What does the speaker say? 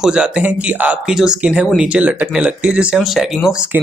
हो जाते हैं कि आपकी जो स्किन है वो नीचे लटकने लगती है, जिसे हम सैगिंग ऑफ skin.